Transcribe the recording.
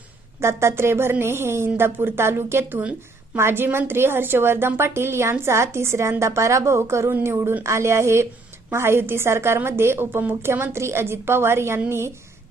दत्तात्रय भरणे हे इंदापूर तालुक्यातून माजी मंत्री हर्षवर्धन पाटील यांचा तिसऱ्यांदा पराभव करून निवडून आले आहे. महायुती सरकारमध्ये उपमुख्यमंत्री अजित पवार यांनी.